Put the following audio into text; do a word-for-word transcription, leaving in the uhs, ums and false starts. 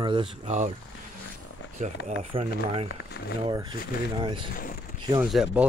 This out. It's a, a friend of mine. I know her. She's pretty nice. She owns that bullet.